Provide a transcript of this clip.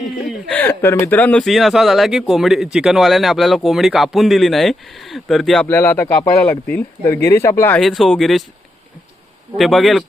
तर मित्रांनो, सीन असा झाला की कोंबडी चिकनवाल्याने आपल्याला कोंबडी कापून दिली नाही, तर ती आपल्याला आता कापायला लागतील. तर गिरीश आपला आहेच हो, गिरीश ते बघेल.